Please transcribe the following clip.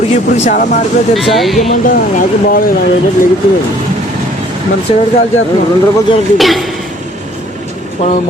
ఇప్పుడు చాలా మారిపోయి తెలుసా? ఏం చేయమంటా, నాకు బాగాలేదు, నాకు రూపాయలు లెగుతుంది. మన సిగరెట్ కాల్ చేస్తున్నాం. 2 రూపాయలు దొరుకుతుంది. మనం.